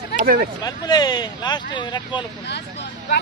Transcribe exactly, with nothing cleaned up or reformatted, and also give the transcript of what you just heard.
Away away. ಬಲ್ಪುಲೆ last red ball.